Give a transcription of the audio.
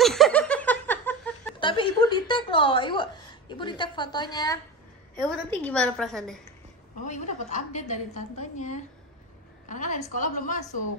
Tapi ibu di tag loh, ibu di tag fotonya. Ibu nanti gimana perasaannya? Oh, ibu dapat update dari tantenya. Karena kan dari sekolah belum masuk.